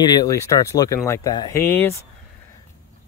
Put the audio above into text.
Immediately starts looking like that haze.